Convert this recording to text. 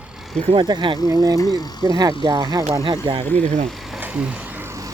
นี่คือมาจากฮากอิหยังแน่ มีเป็นฮากยา ฮากหวาน ฮากยาก็มีเลยพี่น้อง